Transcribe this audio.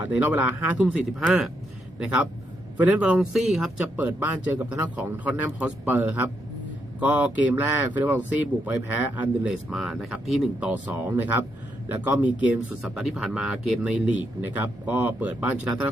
ในรอบเวลา5ทุ่ม45นะครับเฟเรนซ์วาลองซี่ครับจะเปิดบ้านเจอกับทางด้านของท็อตแนมฮอสเปอร์ครับ ก็เกมแรกเฟเรนซ์วาลองซี่บุกไปแพ้อันเดอร์เลสมานะครับที่1-2นะครับแล้วก็มีเกมสุดสัปดาห์ที่ผ่านมาเกมในลีกนะครับก็เปิดบ้านชนะทาง